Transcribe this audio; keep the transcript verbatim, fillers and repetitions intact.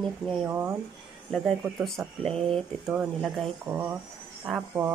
Ngayon, lagay ko to sa plate. Ito, nilagay ko. Tapos,